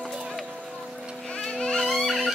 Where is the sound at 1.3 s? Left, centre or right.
Centre.